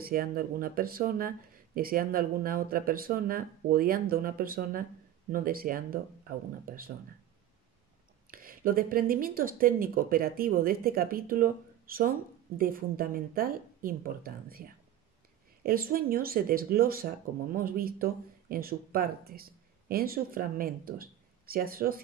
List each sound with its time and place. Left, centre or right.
0.0 s speech: right
8.3 s speech: right